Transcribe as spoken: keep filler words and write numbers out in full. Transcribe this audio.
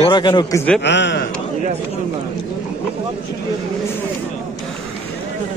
Zo'r ekan ho'kiz deb. Ha.